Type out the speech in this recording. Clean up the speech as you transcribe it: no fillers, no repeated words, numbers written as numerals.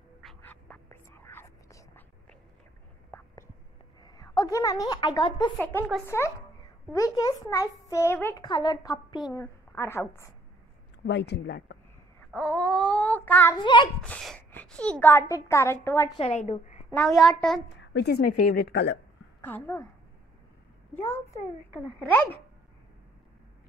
I have puppies. I'll ask which is my favorite puppy. Okay, mommy, I got the second question. Which is my favorite colored puppy in our house? White and black. Oh, correct. She got it correct. What shall I do? Now your turn. Which is my favorite color? Color. Your favorite color. Red.